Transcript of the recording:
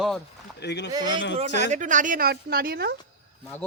এইগুলো পোড়ানো হচ্ছে। আগে একটু নাড়িয়ে নাও, একটু নাড়িয়ে নাও।